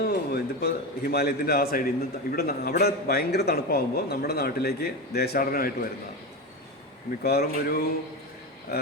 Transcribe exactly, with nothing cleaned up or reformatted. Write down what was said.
ഇതിപ്പോൾ ഹിമാലയത്തിന്റെ ആ സൈഡിൽ നിന്ന് ഇവിടെ ന- അവിടെ ഭയങ്കര തണുപ്പാകുമ്പോൾ നമ്മുടെ നാട്ടിലേക്ക് ദേശാടനമായിട്ട് വരുന്നതാണ്. മിക്കവാറും ഒരു.